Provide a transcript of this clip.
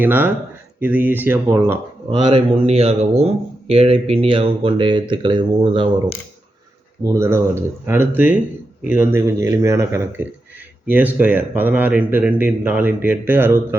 இது ஈஸியாக போடலாம். 6ஐ முன்னியாகவும் 7ஐ பின்னியாகவும் கொண்ட எழுத்துக்கள் இது 3 தான் வரும். 3 தடவை வருது. அடுத்து இது வந்து கொஞ்சம் எளிமையான கணக்கு. ஏ square 16 into 2 into 4 into 8 64.